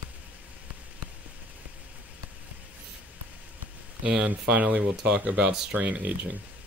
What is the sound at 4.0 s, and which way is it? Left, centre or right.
Speech, right.